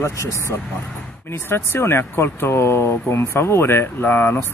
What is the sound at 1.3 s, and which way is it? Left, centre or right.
Speech, left.